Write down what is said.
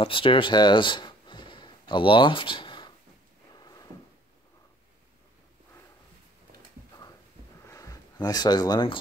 Upstairs has a loft, nice size linen